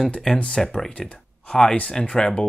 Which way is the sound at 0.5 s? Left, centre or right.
Centre.